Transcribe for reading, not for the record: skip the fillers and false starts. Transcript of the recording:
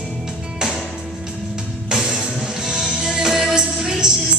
Billy Ray was a preacher's.